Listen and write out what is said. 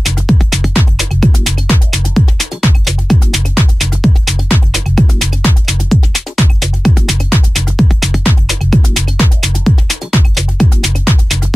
(no speech)